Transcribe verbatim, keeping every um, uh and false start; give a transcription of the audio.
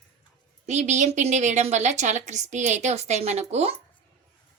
ఈ బియ్యం పిండి వేయడం వల్ల చాలా క్రిస్పీగా అయితే వస్తాయి మనకు.